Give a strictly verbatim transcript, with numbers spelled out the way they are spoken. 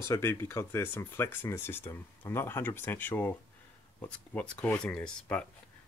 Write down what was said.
Also be because there's some flex in the system. I'm not a hundred percent sure what's what's causing this, but